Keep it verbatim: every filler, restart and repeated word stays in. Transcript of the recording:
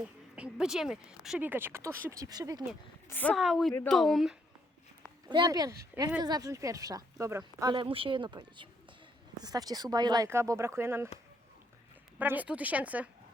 Będziemy przebiegać, kto szybciej przebiegnie cały dom. To ja pierwszy. Ja chcę zacząć pierwsza. Dobra, ale muszę jedno powiedzieć. Zostawcie suba i lajka, bo brakuje nam prawie stu tysięcy.